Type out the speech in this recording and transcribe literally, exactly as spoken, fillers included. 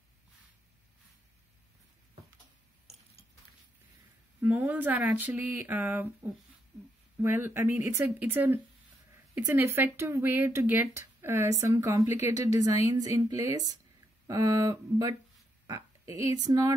Molds are actually, uh, well, I mean, it's a, it's an, it's an effective way to get, uh, some complicated designs in place, uh, but it's not.